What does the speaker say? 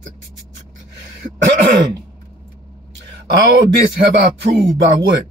All this have I proved by what?